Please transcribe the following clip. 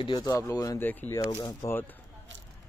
Video तो आप लोगों ने देख लिया होगा, बहुत।